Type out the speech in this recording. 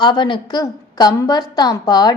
அவனுக்குக் கம்பர் தாம்.